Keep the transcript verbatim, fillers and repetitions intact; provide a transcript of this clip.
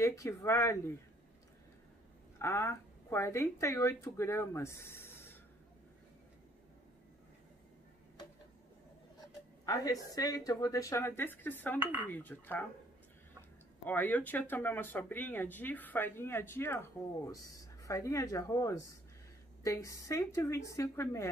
Equivale a quarenta e oito gramas. A receita eu vou deixar na descrição do vídeo, tá? Ó, aí eu tinha também uma sobrinha de farinha de arroz. Farinha de arroz tem cento e vinte e cinco mililitros.